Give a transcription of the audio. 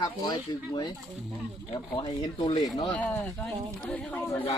ครับขอให้ถึงหวย ครับขอให้เห็นตัวเลขเนาะ เออก็ให้เห็น